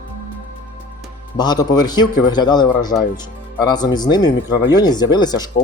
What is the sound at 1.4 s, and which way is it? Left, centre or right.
Speech, centre.